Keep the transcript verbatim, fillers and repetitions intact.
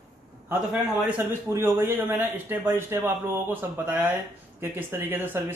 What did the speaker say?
हाँ तो फ्रेंड हमारी सर्विस पूरी हो गई है, जो मैंने step by step आप लोगों को सब बताया है कि किस तरीके से सर्विस।